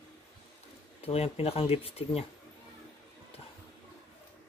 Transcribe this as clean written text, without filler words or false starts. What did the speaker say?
Ito yung pinakang dipstick niya. Ito.